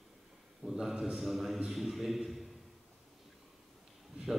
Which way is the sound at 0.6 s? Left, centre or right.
Centre.